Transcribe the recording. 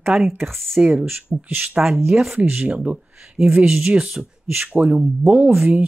Em terceiros o que está lhe afligindo. Em vez disso, escolha um bom ouvinte.